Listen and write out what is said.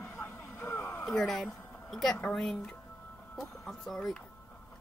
You're dead. You got orange. Oh, I'm sorry.